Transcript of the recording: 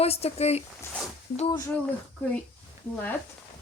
Ось такий дуже легкий плед.